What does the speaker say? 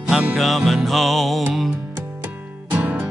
I'm coming home.